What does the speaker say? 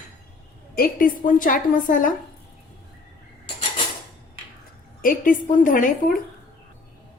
1 teaspoon chaat masala, 1 teaspoon धणेपूड.